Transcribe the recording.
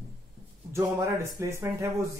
जो हमारा डिस्प्लेसमेंट है वो।